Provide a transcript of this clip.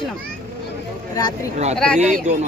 रात्री. रात्री 2.